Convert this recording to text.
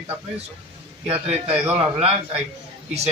Pesos y a 32 las blancas y